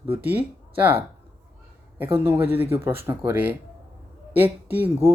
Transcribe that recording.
দুটি চাঁদ। এখন তোমাকে যদি কেউ প্রশ্ন করে একটি।